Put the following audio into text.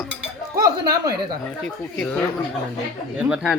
ก็คือน้ำหน่อยได้จ้ะ ขี้คุขี้คุมันอันนั้นเดี๋ยวประธาน